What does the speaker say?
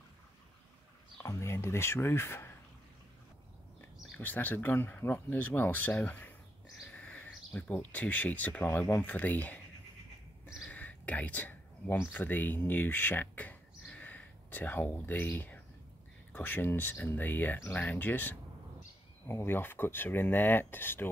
On the end of this roof, because that had gone rotten as well. So we bought two sheets of ply, one for the gate, one for the new shack to hold the cushions and the lounges. All the offcuts are in there to store.